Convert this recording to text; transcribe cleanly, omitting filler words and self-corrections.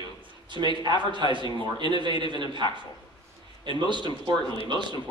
To make advertising more innovative and impactful. And most importantly,